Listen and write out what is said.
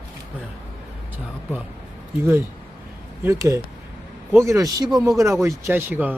아빠야. 자, 아빠, 이거 이렇게 고기를 씹어 먹으라고, 이 자식아.